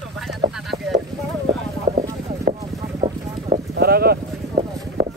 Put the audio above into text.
Tara.